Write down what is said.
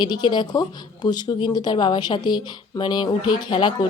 এদিকে দেখো পুচকু কিন্তু তার বাবার সাথে মানে উঠেই খেলা করছে।